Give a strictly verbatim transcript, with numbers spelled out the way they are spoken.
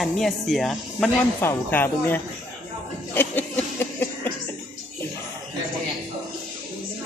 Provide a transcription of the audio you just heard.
านเมียเสียมานอนเฝ้าค่ะเบิ่งเนี่ย